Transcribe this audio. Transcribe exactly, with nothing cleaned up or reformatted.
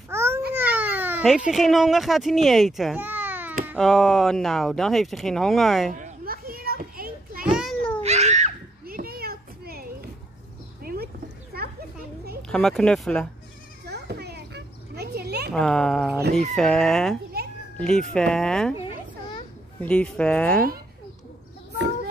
Honger. Heeft hij geen honger, gaat hij niet eten? Ja. Oh, nou, dan heeft hij geen honger. Je mag hier ook één klein. Hier deed je ook twee. Maar je moet zelf je geven. Ga maar knuffelen. Zo ga je met je lippen. Ah, lief hè. Lief hè. Lief hè.